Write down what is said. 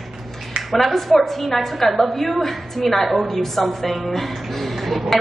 When I was 14, I took I love you to mean I owed you something. And